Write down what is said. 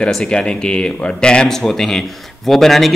तरह से कह लें कि डैम्स होते हैं, वो बनाने की।